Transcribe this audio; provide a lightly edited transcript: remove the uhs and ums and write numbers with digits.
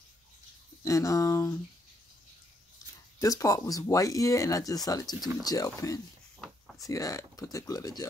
And this part was white here, and I decided to do the gel pen. See that? Put the glitter gel.